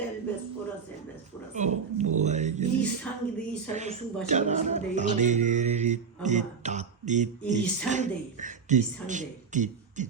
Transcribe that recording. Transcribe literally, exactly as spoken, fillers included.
Serbest, bura serbest, burası serbest. Vallahi İnsan gibi insan olsun başımın üstünde yeri olsun. Ama insan değil, insan değil. Dit.